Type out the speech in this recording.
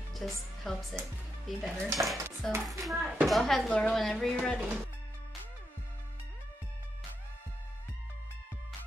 Just helps it be better. So go ahead, Laura, whenever you're ready.